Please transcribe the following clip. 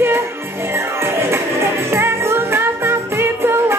You. Take the shackles off my feet so